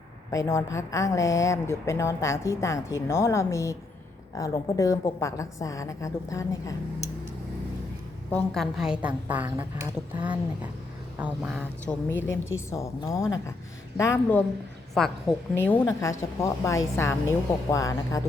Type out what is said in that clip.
ไปนอนพักอ้างแรมหยุดไปนอนต่างที่ต่างถิ่นเนาะเรามี หลวงพ่อเดิมปกปักรักษานะคะ ทุกท่านเนี่ยค่ะ ป้องกันภัยต่างๆนะคะ ทุกท่านนะคะเรามาชมมีดเล่มที่2เนาะนะคะ ด้ามรวมฝัก 6 นิ้วนะคะ เฉพาะใบ 3 นิ้วกว่าๆนะคะ